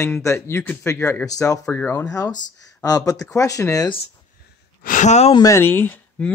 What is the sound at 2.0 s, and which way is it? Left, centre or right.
Speech, left.